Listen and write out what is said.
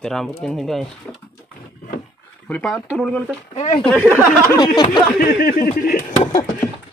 Rambut ini, guys. Huli pa, tulungan kita.